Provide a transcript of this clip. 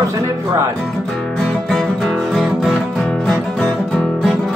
And his riding.